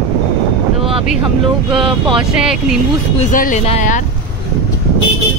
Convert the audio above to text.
तो अभी हम लोग पहुँच रहे हैं, एक नींबू स्क्वीज़र लेना है यार।